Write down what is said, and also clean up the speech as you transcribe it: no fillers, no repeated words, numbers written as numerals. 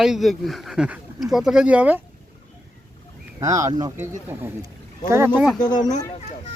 Size দেখুন, কত KG হবে? হ্যাঁ, 8-9 কেজি তো হবে। কাকা, তোমার দাদা আপনার?